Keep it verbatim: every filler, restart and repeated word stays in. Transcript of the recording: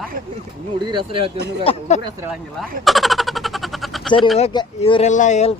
ಇನ್ನು ಹುಡುಗಿರ ಹೆಸರು ಹೇಳ್ತೀವಿ, ಹುಡುಗರ ಹೆಸರು ಹೇಳಂಗಿಲ್ಲ. ಸರಿ, ಓಕೆ. ಇವರೆಲ್ಲ ಹೆಲ್ಪ್.